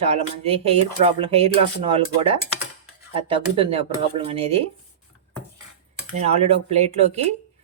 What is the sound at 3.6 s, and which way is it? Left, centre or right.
Speech, centre.